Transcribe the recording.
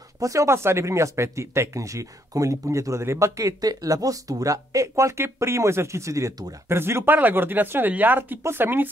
Possiamo passare ai primi aspetti tecnici, come l'impugnatura delle bacchette, la postura e qualche primo esercizio di lettura. Per sviluppare la coordinazione degli arti possiamo iniziare